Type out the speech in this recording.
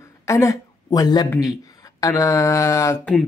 أنا ولا ابني؟ أنا كنت.